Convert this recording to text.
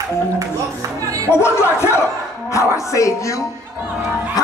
Well, what do I tell them? How I saved you.